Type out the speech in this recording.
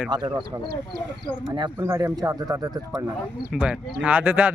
आदत वासराला आणि आज पण गाडी आमची आदत आदतच पडणार आहे. बर, आदत.